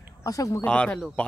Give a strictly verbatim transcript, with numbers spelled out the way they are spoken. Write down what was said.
অশোক মুখে আর ফেলো।